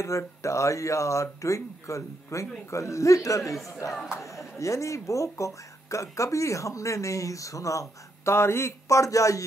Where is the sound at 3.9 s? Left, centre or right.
Centre.